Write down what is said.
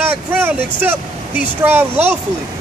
Not crowned except he strive lawfully.